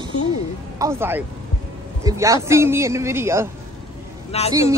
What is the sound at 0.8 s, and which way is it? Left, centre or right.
A woman's voice, centre.